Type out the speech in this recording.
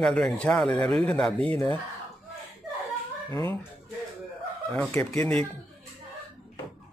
งานแห่งชาติเลยนะรื้อขนาดนี้นะ เอาเก็บกินอีก